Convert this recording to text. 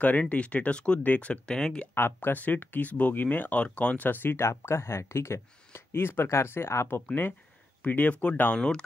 Current status को देख सकते हैं कि आपका सीट किस बोगी में और कौन सा सीट आपका है, ठीक है। इस प्रकार से आप अपने PDF को डाउनलोड।